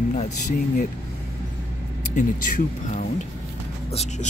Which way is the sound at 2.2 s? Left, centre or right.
Left.